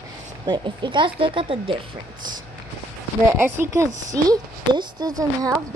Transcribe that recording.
But if you guys look at the difference, but as you can see, this doesn't have